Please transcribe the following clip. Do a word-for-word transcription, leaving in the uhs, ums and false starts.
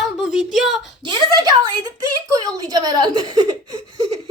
Bu video Geri zekalı, editleyip koy yollayacağım herhalde.